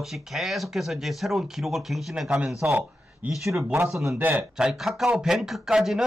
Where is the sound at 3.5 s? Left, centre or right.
Right.